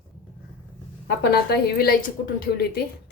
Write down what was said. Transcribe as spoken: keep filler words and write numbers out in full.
आपण आता ही विलायची कुठून ठेवली होती.